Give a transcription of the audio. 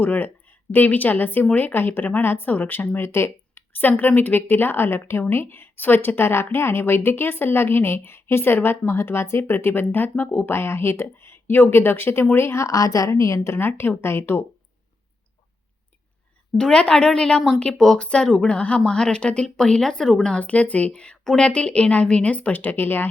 पुरळ. देवीच्या लसीमुळे काही प्रमाणात संरक्षण मिळते. संक्रमित व्यक्तीला अलग ठेवणे, स्वच्छता राखणे आणि वैद्यकीय सल्ला घेणे हे सर्वात महत्त्वाचे प्रतिबंधात्मक उपाय आहेत. योग्य दक्षतेमुळे हा आजार नियंत्रणात ठेवता येतो. धुळ्यात आढळलेला मंकी पॉक्सचा रुग्ण हा महाराष्ट्रातील पहिलाच रुग्ण असल्याचे पुण्यातील NIVने स्पष्ट केले आहे.